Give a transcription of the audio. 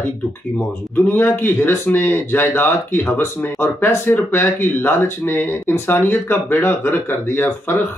ही दुखी मौजू। दुनिया की हिरस ने, जायदाद की हवस ने और पैसे रुपए की लालच ने इंसानियत का बेड़ा गर्क कर दिया। फर्क।